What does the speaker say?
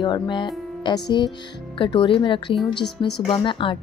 और मैं ऐसे कटोरे में रख रही हूँ जिसमें सुबह मैं आटा।